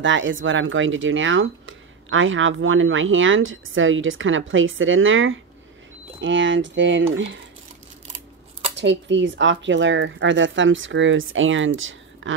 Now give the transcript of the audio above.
That is what I'm going to do now. I have one in my hand, so you just kind of place it in there and then take these ocular or the thumb screws and